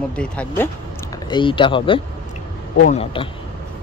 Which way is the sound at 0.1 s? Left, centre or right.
Centre.